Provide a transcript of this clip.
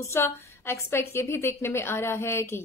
दूसरा एस्पेक्ट ये भी देखने में आ रहा है कि।